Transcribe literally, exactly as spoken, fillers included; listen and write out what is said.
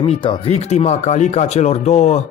Mită. Victima calica celor două.